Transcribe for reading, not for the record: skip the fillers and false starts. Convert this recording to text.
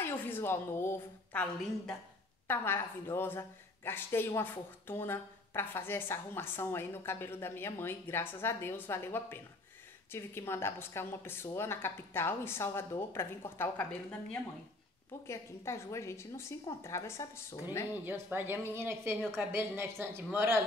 Aí o visual novo, tá linda, tá maravilhosa. Gastei uma fortuna pra fazer essa arrumação aí no cabelo da minha mãe. Graças a Deus, valeu a pena. Tive que mandar buscar uma pessoa na capital, em Salvador, pra vir cortar o cabelo da minha mãe. Porque aqui em Itaju a gente não se encontrava essa pessoa, né? Deus pai, a menina que fez meu cabelo na estante mora